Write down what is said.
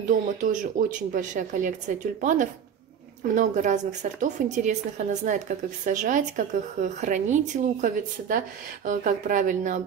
Дома тоже очень большая коллекция тюльпанов. Много разных сортов интересных, она знает, как их сажать, как их хранить, луковицы, да, как правильно.